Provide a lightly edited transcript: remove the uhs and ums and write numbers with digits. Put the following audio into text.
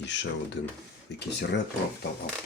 І ще один якийсь ретро.